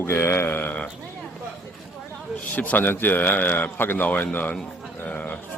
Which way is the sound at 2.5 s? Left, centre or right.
Left.